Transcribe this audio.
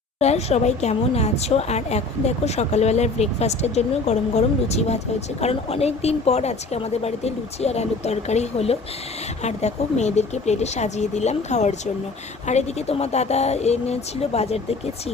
সবাই কেমন আছো? আর এখন দেখো সকালবেলার ব্রেকফাস্টের জন্য গরম গরম লুচি ভাজা হচ্ছে, কারণ অনেক দিন পর আজকে আমাদের বাড়িতে লুচি আর আলুর তরকারি হলো। আর দেখো মেয়েদেরকে প্লেটে সাজিয়ে দিলাম খাওয়ার জন্য। আর এদিকে তোমার দাদা এনেছিল বাজার থেকে।